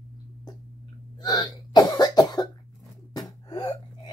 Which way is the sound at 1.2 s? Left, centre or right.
Centre.